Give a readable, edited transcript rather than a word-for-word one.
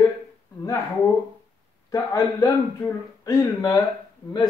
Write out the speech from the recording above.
Nahvu teallemtul ilme.